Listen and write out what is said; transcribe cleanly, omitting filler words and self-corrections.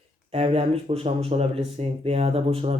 Evlenmiş, boşanmış olabilirsin veya da boşanabilirsin.